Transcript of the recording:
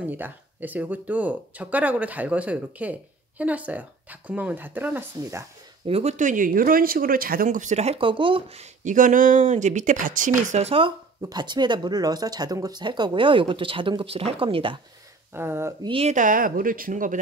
겁니다. 그래서 이것도 젓가락으로 달궈서 이렇게 해놨어요. 다 구멍은 다 뚫어놨습니다. 이것도 이제 이런 식으로 자동급수를 할 거고, 이거는 이제 밑에 받침이 있어서 이 받침에다 물을 넣어서 자동급수 할 거고요. 이것도 자동급수를 할 겁니다. 위에다 물을 주는 것보다.